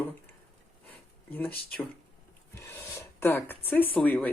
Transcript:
Ні на що. Так, це слива.